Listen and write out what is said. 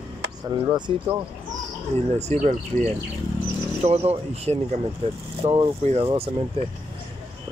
Sale el vasito y le sirve al cliente. Todo higiénicamente, todo cuidadosamente.